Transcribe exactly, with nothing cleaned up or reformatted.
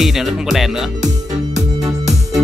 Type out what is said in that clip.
Thì nó không có đèn nữa.